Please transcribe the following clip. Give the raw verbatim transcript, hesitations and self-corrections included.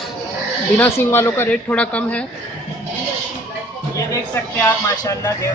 बिना सींग वालों का रेट थोड़ा कम है। ये देख सकते हैं आप माशाल्लाह।